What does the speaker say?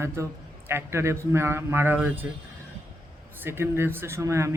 হয়তো একটা রেপস মারা হয়েছে, সেকেন্ড রেপসের সময় আমি।